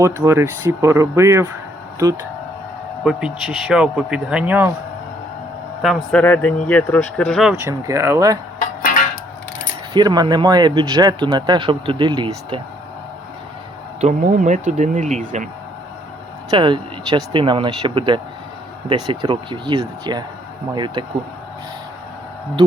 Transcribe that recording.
Отвори всі поробив, тут попідчищав, попідганяв. Там всередині є трошки ржавчинки, але фірма не має бюджету на те, щоб туди лізти. Тому ми туди не ліземо. Ця частина, вона ще буде 10 років їздити, я маю таку.